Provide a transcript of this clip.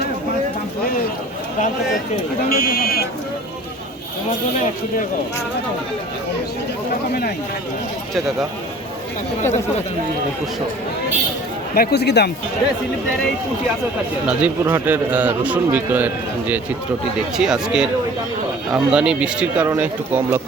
আচ্ছা কাকা, 2100। ভাই কুচি কি দাম? নাজিরপুর হাটের রসুন বিক্রয়ের যে চিত্রটি দেখছি, আজকের আমদানি বৃষ্টির কারণে একটু কম লক্ষ্য।